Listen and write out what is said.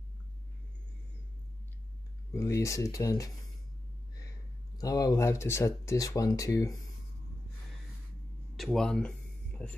Release it, and now I will have to set this one to 1, I